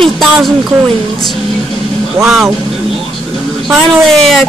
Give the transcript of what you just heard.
50,000 coins. Wow. Finally, I